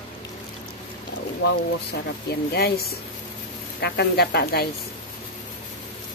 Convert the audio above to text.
Wow, sarap yan guys. Kakanggata guys.